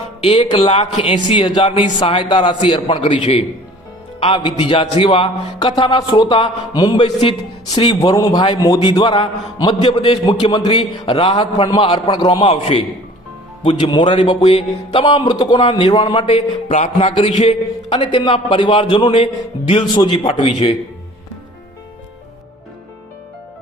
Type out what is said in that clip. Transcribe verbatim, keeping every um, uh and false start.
એક લાખ એંસી હજારની સહાયતા રાશિ અર્પણ કરી છે. આ વિધિજાત સેવા કથાના શ્રોતા મુંબઈ સ્થિત શ્રી વરુણભાઈ મોદી દ્વારા મધ્યપ્રદેશ મુખ્યમંત્રી રાહત ફંડમાં અર્પણ કરવામાં આવશે. પૂજ્ય મોરારી બાપુએ તમામ મૃતકોના નિર્વાણ માટે પ્રાર્થના કરી છે અને તેમના પરિવારજનોને દિલસોજી પાઠવી છે.